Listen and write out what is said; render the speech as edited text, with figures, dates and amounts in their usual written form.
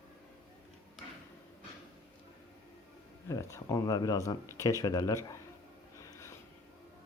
Evet, onlar birazdan keşfederler.